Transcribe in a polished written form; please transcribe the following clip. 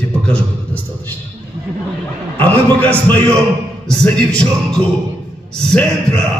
Тебе покажу, когда достаточно. А мы пока споем за девчонку с центра.